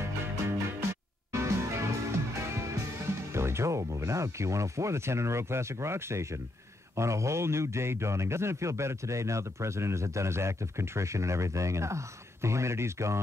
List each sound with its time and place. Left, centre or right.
0.0 s music: right
3.3 s a man's voice: right